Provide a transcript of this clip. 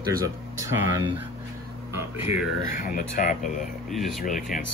There's a ton up here on the top of the, you just really can't